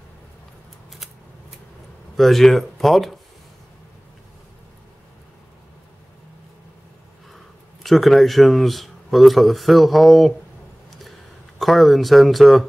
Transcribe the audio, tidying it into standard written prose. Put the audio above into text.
There's your pod. Two connections, what looks like the fill hole, coil in centre.